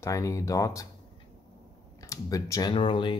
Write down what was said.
tiny dot, but generally